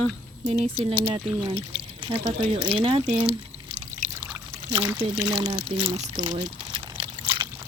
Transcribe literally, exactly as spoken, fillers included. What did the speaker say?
Linisin lang natin yan. Napatuyuin natin. Yan, pwede na natin ma-store.